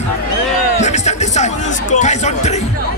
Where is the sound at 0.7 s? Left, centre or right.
Centre.